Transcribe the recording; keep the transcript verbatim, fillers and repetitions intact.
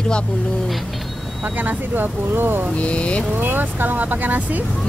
dua puluh. Pakai nasi dua puluh. Nggih. Terus kalau nggak pakai nasi?